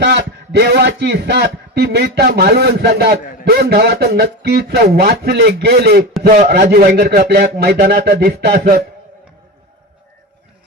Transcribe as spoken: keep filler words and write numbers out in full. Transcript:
साथ, देवाची साथ ती मिळता मालवण संघात. दोन धावा तर नक्कीच वाचले गेले. राजीव वायंगणकर आपल्या मैदानात दिसत असत.